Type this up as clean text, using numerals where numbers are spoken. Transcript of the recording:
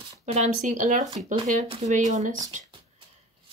But I'm seeing a lot of people here, to be very honest.